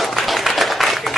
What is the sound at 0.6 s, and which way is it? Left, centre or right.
Applause, centre.